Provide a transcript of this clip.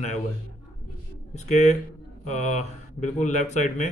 बनाया हुआ है। इसके बिल्कुल लेफ्ट साइड में।